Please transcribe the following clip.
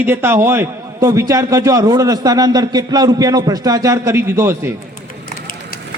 દેતા હોય તો વિચાર કરજો, આ રોડ રસ્તાના અંદર કેટલા રૂપિયાનો ભ્રષ્ટાચાર કરી દીધો હશે.